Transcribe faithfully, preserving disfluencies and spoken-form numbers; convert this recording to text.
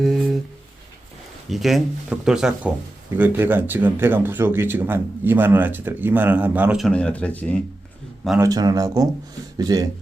이게 벽돌 쌓고 이거 배관 지금 배관 부속이 지금 한 이만 원어치 들어, 이만 원 한 만 오천 원이나 들었지. 만 오천 원하고 이제.